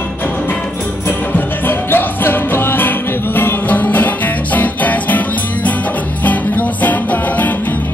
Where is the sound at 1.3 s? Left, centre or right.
Left.